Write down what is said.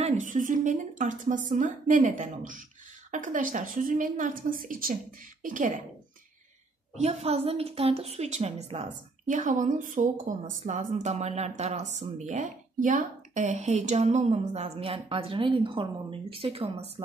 Yani süzülmenin artmasına ne neden olur? Arkadaşlar, süzülmenin artması için bir kere ya fazla miktarda su içmemiz lazım, ya havanın soğuk olması lazım damarlar daralsın diye, ya heyecanlı olmamız lazım, yani adrenalin hormonunun yüksek olması